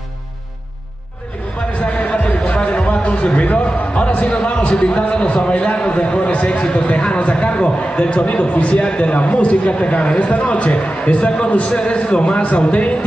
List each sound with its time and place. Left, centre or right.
1.8 s music: left
2.1 s a sound: left
4.1 s a man's voice: left